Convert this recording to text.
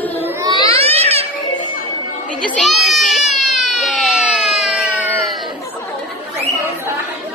Did you sing, Percy? Yes.